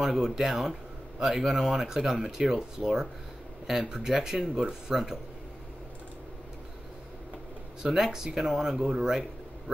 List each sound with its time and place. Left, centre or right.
0.0 s speech: centre
7.8 s speech: centre